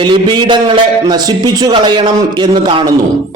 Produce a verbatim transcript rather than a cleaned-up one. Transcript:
ബലിപീഠങ്ങളെ നശിപ്പിച്ചു കളയണം എന്ന് കാണുന്നു.